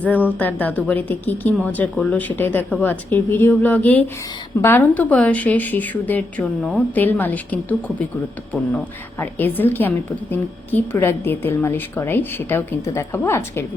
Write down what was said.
তার দাদু বাড়িতে কি কি মজা করলো সেটাই দেখাবো আজকের ভিডিও ব্লগে। বাড়ন্ত বয়সে শিশুদের জন্য তেল মালিশ কিন্তু খুবই গুরুত্বপূর্ণ। আর এজেলকে আমি প্রতিদিন কি প্রোডাক্ট দিয়ে তেল মালিশ করাই সেটাও কিন্তু দেখাবো আজকের।